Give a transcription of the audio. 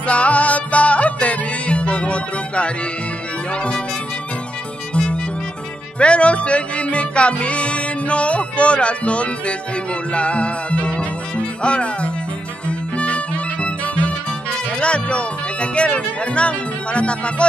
Te vi con otro cariño, pero seguí mi camino, corazón disimulado. Ahora, Eladio, Ezequiel, Hernán, para Tapacocha.